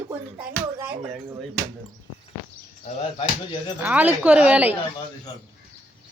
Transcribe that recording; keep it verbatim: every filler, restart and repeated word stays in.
ஆளுக்கு ஒரு வேலை.